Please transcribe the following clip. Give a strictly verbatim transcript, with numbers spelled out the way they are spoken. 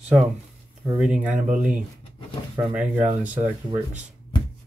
So, we're reading Annabel Lee from Edgar Allan's Selected Works.